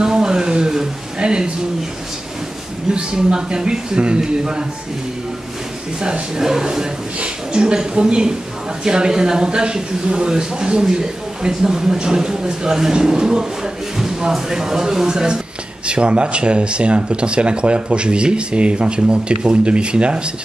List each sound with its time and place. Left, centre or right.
0.0 s a sound: centre
2.9 s speech: right
6.0 s speech: right